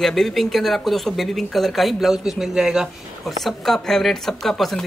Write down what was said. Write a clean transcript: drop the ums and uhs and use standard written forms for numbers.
Baby pink के अंदर आपको दोस्तों baby pink colour का ही ब्लाउज पीस मिल जाएगा और सबका फेवरेट, सबका पसंदीदा।